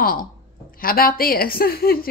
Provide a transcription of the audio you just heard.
How about this?